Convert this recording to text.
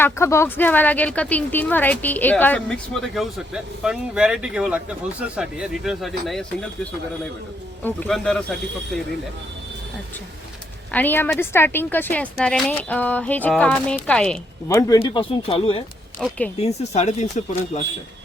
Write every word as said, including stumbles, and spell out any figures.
अख्खा बॉक्स घ्यावा लागेल का तीन तीन व्हरायटी एका? मिक्स मध्ये घेऊ शकते, पण व्हरायटी घ्यावं लागते. होलसेल साठी आहे, रिटेल साठी नाही. सिंगल पीस वगैरे नाही भेटत. ओके. दुकानदारासाठी फक्त हे रील आहे. अच्छा, आणि यामध्ये स्टार्टिंग कशी असणार आणि अं, हे जे काम आहे काय आहे? वन ट्वेंटी पासून चालू आहे. ओके. तीनशे साडेतीनशे पर्यंत लास्ट आहे.